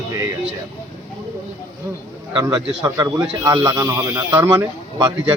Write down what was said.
হয়ে গেছে এখন, কারণ রাজ্যের সরকার বলেছে আর লাগানো হবে না, তার মানে বাকি জায়গা।